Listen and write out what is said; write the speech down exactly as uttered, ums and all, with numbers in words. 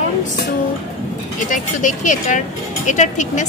So এটা একটু দেখি, এটার এটার থিকনেস।